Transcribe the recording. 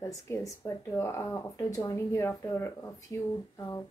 Skills. But after joining here, after a few